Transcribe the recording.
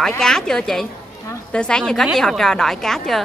Đội cá chưa chị? Từ sáng giờ có nhiều học trò đội cá chưa?